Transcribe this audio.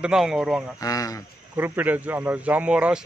மட்டும்தான் அவங்க வருவாங்க. குறிப்பிட்ட அந்த ஜாம்போரா.